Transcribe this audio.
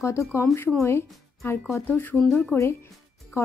কত কম সময়ে আর কত সুন্দর করে।